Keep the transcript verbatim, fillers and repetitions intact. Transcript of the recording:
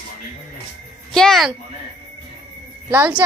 কেন লাল চা?